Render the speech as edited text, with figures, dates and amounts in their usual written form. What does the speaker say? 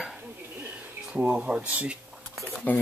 It's a little hard to see. Let me